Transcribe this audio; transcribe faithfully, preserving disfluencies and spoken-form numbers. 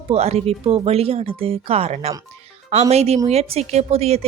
அறிவிப்பு வெளியானது காரணம். அமைதி முயற்சிக்கு புதிய.